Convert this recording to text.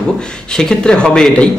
সেক্ষেত্রে হবে এটাই।